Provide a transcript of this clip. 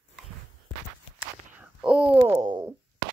Oh.